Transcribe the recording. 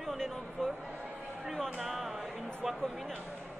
Plus on est nombreux, plus on a une voix commune.